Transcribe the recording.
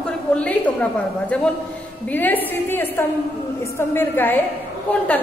করে পড়লেই তোমরা পারবা। যেমন বীরের স্মৃতি স্তম্ভের গায়ে কোনটা?